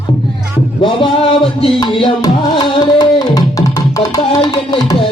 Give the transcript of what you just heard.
வவா வஞ்சி இளமானே வந்தால் என்னை.